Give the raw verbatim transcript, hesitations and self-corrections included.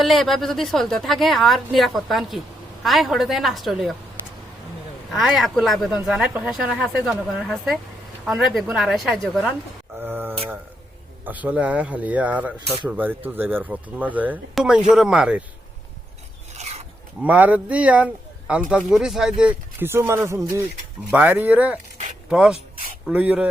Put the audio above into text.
এভাবে যদি চলতে থাকে আর নিরাপত্তা কি? আয় হড়ে যায় আশ্রয় লইয়। আয় আকুল আবেদন জানাই প্রশাসনের কাছে, জনগণের কাছে, আমরা বেগুন আড়াই সাহায্য করেন। আসলে আয় খালি আর শ্বশুর বাড়ির তো যাইবার পথত মাঝে মানুষরে মারের মারের দিয়ে আন আন্তাজ করি চাই দে কিছু মানুষ শুনদি বাইরে টর্চ লইরে।